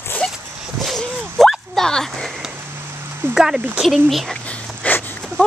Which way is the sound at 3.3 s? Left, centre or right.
Centre.